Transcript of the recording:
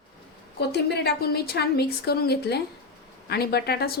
कोथिंबीर टाकून मी छान मिक्स करून घेतले आणि बटाटा.